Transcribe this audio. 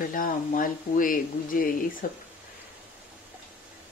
मालपुए, गुजे, ये सब।